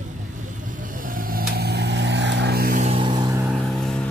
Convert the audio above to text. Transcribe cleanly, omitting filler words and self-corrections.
(no speech)